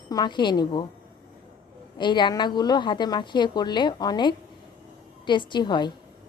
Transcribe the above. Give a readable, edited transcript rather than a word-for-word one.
মাখিয়ে নেব। এই রান্নাগুলো হাতে মাখিয়ে করলে অনেক টেস্টি হয়।